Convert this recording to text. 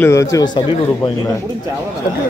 இதை வச்சு ஒரு சப்ஜெக்ட் கொடுப்பாங்களே.